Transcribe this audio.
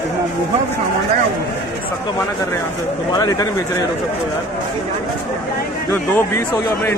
सबको मना कर रहे हैं यहाँ से, दोबारा रिटर्न भेज रहे हैं लोग सबको यार। जो 2:20 हो गया, मैं।